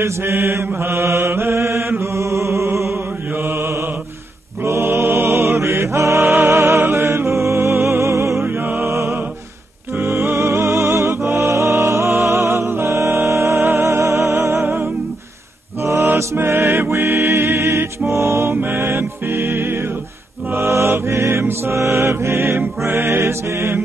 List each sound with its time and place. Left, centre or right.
0.0 s mantra: right
4.6 s music: right
8.5 s music: right
8.8 s music: right
15.8 s mantra: right
16.2 s music: right
18.5 s music: right
20.5 s mantra: right
20.9 s music: right